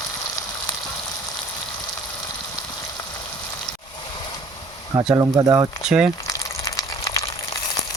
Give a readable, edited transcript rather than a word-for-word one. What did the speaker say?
কাঁচা লঙ্কা দেওয়া হচ্ছে।